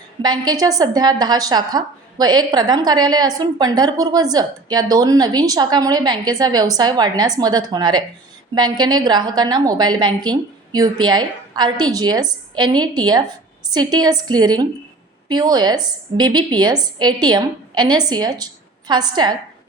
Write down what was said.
बँकेच्या सध्या 10 शाखा व एक प्रधान कार्यालय असून पंढरपूर व जत या दोन नवीन शाखामुळे बँकेचा व्यवसाय वाढण्यास मदत होणार आहे. बँकेने ग्राहकांना mobile banking, UPI, RTGS, NEFT, CTS clearing, POS, BBPS, ATM, NACH, FASTag.